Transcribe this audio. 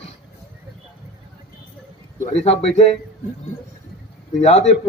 तिवारी साहब बैठे हैं, तो या तो।